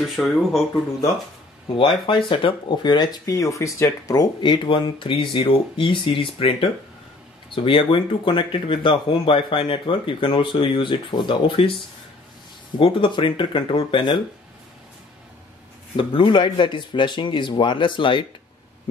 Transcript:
To show you how to do the Wi-Fi setup of your HP OfficeJet Pro 8130E series printer. So we are going to connect it with the home Wi-Fi network. You can also use it for the office. Go to the printer control panel. The blue light that is flashing is wireless light.